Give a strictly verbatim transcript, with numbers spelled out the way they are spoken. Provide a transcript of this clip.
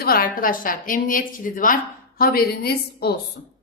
Var arkadaşlar. Emniyet kilidi var. Haberiniz olsun.